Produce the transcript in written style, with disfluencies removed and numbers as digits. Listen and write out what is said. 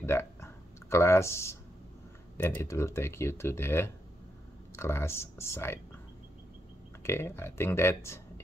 That class, then it will take you to the class site. Okay, I think that.